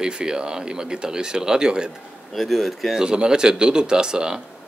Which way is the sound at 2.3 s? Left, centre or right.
Centre.